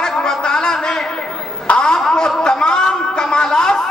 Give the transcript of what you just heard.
व तआला ने आपको तमाम कमालात।